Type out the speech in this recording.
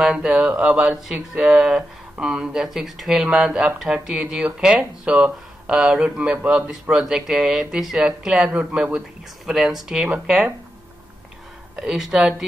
Month, about 6 12 months up 30 D. Okay, so roadmap of this project, this clear roadmap with experience team. Okay, start.